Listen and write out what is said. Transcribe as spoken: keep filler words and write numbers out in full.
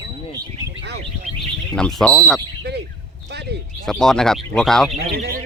นำสองครับ สปอร์ตนะครับหัวขาว